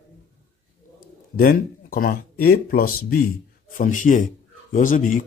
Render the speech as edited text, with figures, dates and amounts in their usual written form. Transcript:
Then comma a plus b from here will also be